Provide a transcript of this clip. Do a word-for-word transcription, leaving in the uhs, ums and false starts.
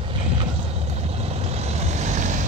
(no speech)